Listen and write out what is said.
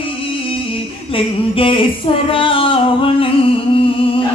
ലങ്കേശ്വരാവണൻ.